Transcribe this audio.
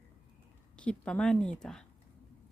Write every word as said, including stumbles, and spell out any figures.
คิดประมาณนี้จ้ะ